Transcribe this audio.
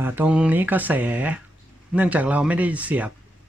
ตรงนี้กระแส เนื่องจากเราไม่ได้เสียบ